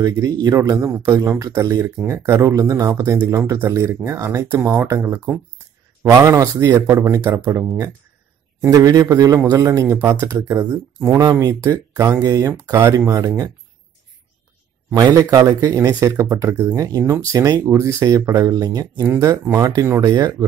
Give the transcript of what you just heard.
Sivagiri ஈரோட்லேருந்து 30 kilometre தள்ளி இருக்குங்க. கரூர்லேருந்து 45 kilometre தள்ளி இருக்குங்க. அனைத்து மாவட்டங்களுக்கும் வாகன வசதி ஏற்பாடு பண்ணி தரப்படுங்க. இந்த வீடியோ பதிவில் முதல்ல நீங்கள் பார்த்துட்டு இருக்கிறது மூணாம் ஈத்து காங்கேயம் காரி மாடுங்க. மயிலை காளைக்கு இணை சேர்க்கப்பட்டிருக்குதுங்க. இன்னும் சினை உறுதி செய்யப்படவில்லைங்க. இந்த மாட்டினுடைய